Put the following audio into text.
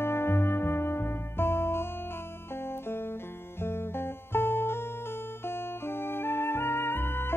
(no speech)